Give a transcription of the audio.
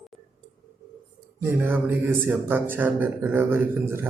นี่นะครับนี่คือเสียบปลั๊กชาร์จแบตไปแล้วก็จะขึ้นสถา